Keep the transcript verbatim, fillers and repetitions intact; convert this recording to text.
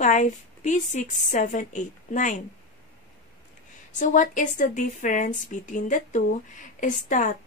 five, P six, seven, eight, nine. So what is the difference between the two is that